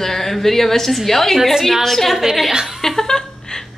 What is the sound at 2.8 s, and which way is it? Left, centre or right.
Chuckle, centre.